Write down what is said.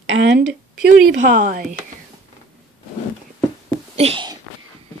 And PewDiePie.